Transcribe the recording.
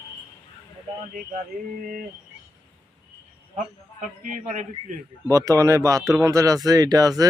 মোটামুটি গাড়ি সবটি পরে বিক্রি হয়েছে। বর্তমানে 7250 আছে, এটা আছে।